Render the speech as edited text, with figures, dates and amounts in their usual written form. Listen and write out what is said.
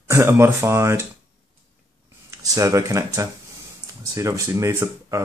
A modified servo connector. So you'd obviously move the